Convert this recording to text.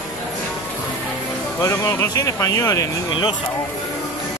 Pero lo conocí en español, en Losa, vos.